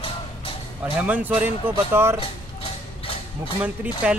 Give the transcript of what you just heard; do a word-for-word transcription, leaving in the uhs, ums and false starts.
और हेमंत सोरेन को बतौर मुख्यमंत्री पहले।